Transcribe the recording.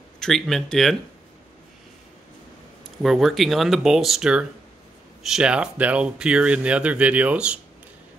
treatment in. We're working on the bolster shaft. That'll appear in the other videos.